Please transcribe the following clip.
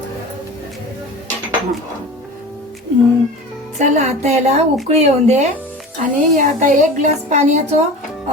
चला आता याला उकळी येऊन दे. आणि आता एक ग्लास पाण्याचो.